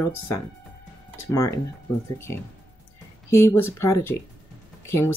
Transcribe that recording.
Son to Martin Luther King. He was a prodigy. King was